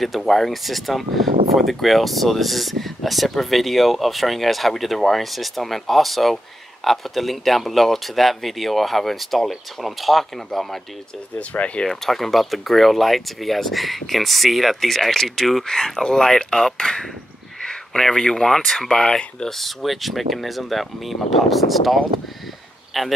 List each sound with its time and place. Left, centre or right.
0.3 s speech: centre
11.3 s speech: left
11.8 s speech: centre
15.6 s speech: centre
18.6 s speech: centre
18.9 s speech: centre
19.6 s speech: centre